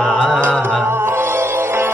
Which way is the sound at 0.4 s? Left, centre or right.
Right.